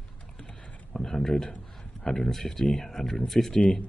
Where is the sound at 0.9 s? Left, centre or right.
Centre.